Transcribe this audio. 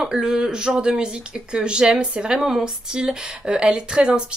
Le genre de musique que j'aime, c'est vraiment mon style. Elle est très inspirée.